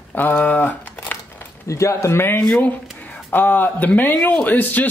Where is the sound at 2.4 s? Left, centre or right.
Centre.